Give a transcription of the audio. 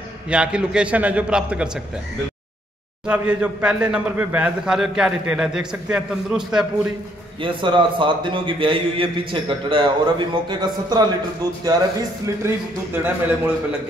यहाँ की लोकेशन है जो प्राप्त कर सकते हैं। साहब ये जो पहले नंबर पे भैंस दिखा रहे हो, क्या डिटेल है? देख सकते हैं तंदुरुस्त है पूरी। ये सर आज 7 दिनों की ब्याई हुई है, पीछे कटड़ा है और अभी मौके का 17 लीटर दूध तैयार है, 20 लीटर ही दूध देना है मेले मोले पे लग।